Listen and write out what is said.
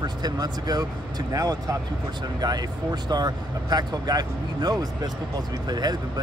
First 10 months ago to now a top 247 guy, a four-star, a Pac-12 guy who we know is the best football to be played ahead of him. But